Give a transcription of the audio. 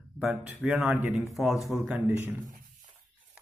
But we are not getting false full condition.